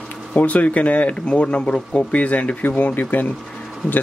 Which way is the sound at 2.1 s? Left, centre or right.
Left.